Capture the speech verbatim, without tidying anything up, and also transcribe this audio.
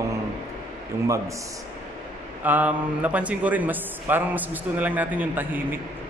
Yung mags. Um, napansin ko rin, mas, parang mas gusto na lang natin yung tahimik.